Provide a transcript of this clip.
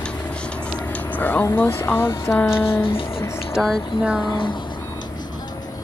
We're almost all done. It's dark now.